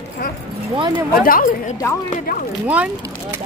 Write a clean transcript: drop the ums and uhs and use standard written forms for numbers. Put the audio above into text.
Huh? One and one. A dollar. A dollar and a dollar. One.